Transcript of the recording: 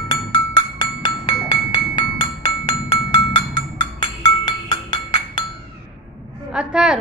Atharv.